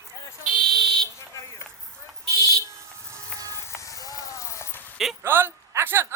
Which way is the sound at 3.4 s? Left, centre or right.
Right.